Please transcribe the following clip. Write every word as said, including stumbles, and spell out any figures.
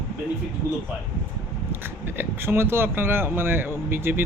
বেনিফিটগুলো পায়। এক সময় তো আপনারা মানে বিজেপি।